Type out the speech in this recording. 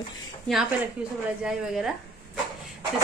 यहाँ पे रखी हुई सब रजाई वगैरह।